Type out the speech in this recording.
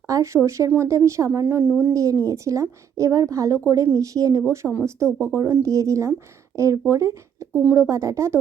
আর সর্ষের মধ্যে আমি সামান্য নুন দিয়ে নিয়েছিলাম। এবার ভালো করে মিশিয়ে নেব, সমস্ত উপকরণ দিয়ে দিলাম। এরপরে কুমড়ো পাতাটা।